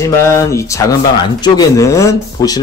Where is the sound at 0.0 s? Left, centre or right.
Centre.